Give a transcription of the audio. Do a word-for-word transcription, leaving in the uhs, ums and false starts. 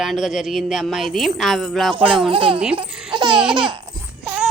గ్రాండ్గా జరిగింది అమ్మాయిది. ఆ వ్లాగ్ కూడా ఉంటుంది. నేను.